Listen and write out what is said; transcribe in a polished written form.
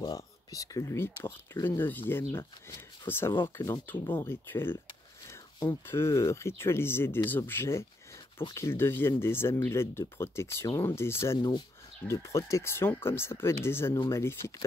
Puisque lui porte le 9e. Il faut savoir que dans tout bon rituel, on peut ritualiser des objets pour qu'ils deviennent des amulettes de protection, des anneaux de protection, comme ça peut être des anneaux maléfiques.